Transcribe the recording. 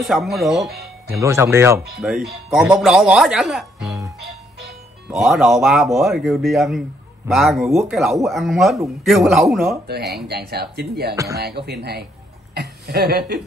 Xong có được. Nhầm lúa xong đi không? Đi. Còn bông đồ bỏ chẳng á. Ừ. Bỏ đồ ba bữa kêu đi ăn. Ba người quất cái lẩu ăn không hết luôn, kêu cái lẩu nữa. Tôi hẹn chàng sợp 9 giờ ngày mai có phim hay.